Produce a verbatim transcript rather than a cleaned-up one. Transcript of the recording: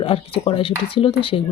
আর কিছু কড়াইশুঁটি ছিল, তো সেগুলো।